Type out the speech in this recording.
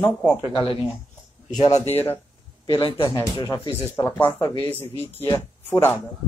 Não compre, galerinha, geladeira pela internet. Eu já fiz isso pela quarta vez e vi que é furada.